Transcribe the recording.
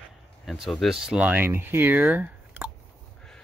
And so this line here.